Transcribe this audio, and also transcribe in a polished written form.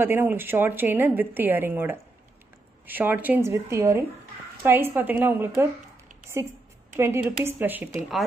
பார்த்தீங்கன்னா உங்களுக்கு short chain with இயரிங்கோட, short chains with earring. Price பார்த்தீங்கன்னா உங்களுக்கு 620 rupees plus shipping.